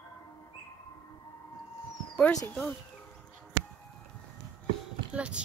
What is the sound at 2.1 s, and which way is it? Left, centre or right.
Speech, centre.